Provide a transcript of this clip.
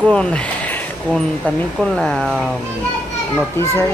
También con la noticia.